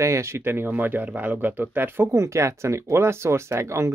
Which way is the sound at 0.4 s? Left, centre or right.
Right.